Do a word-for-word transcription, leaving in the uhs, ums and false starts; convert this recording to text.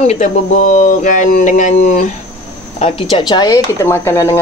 Kita buburkan dengan uh, kicap cair, kita makan dengan.